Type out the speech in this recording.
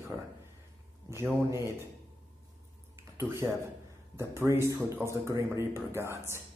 Her, you need to have the priesthood of the Grim Reaper gods.